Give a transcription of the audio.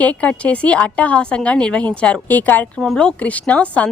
Cake cut చేసి అట్టహాసంగా నిర్వహించారు. ఈ కార్యక్రమంలో కృష్ణ,